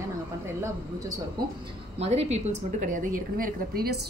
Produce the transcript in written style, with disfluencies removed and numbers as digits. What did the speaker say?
நாங்கள் பண்ணுற எல்லா ப்ரூச்சஸும் இருக்கும். மதுரை பீப்புள்ஸ் மட்டும் கிடையாது, ஏற்கனவே இருக்கிற ப்ரீவியஸ்.